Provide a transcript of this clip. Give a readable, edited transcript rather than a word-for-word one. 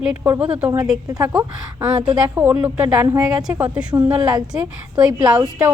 করবো, তো তোমরা দেখতে থাকো। তো দেখো ওর লুকটা ডান হয়ে গেছে, কত সুন্দর লাগছে। তো এই ব্লাউজটা।